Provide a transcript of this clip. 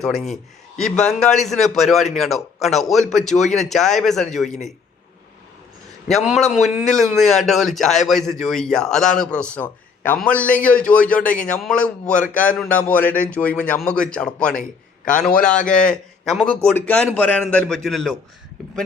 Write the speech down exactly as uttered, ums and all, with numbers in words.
തുടങ്ങി. ഈ ബംഗാളീസിന് പരിപാടി ഉണ്ട് കണ്ടോ കണ്ടോ ഓലിപ്പോൾ ചോദിക്കുന്ന ചായ പൈസയാണ് ചോദിക്കുന്നത്. നമ്മളെ മുന്നിൽ നിന്ന് കണ്ട ഓല് ചായ പൈസ ചോദിക്കുക, അതാണ് പ്രശ്നം. നമ്മളില്ലെങ്കിൽ ഓല് ചോദിച്ചോട്ടേക്ക് നമ്മൾ വെറുക്കാനുണ്ടാകുമ്പോൾ ഓലേട്ടും ചോദിക്കുമ്പോൾ ഞമ്മക്ക് ഒരു ചടപ്പാണ്. കാരണം ഓലാകെ നമുക്ക് കൊടുക്കാനും പറയാനും എന്തായാലും പറ്റില്ലല്ലോ. ഇപ്പം.